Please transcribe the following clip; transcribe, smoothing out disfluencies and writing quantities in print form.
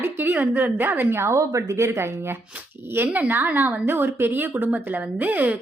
அடிக்கடி வந்து வந்து அதை ஞாபகப்படுத்திட்டே இருக்காங்க. என்னன்னா, நான் வந்து ஒரு பெரிய குடும்பத்தில் வந்து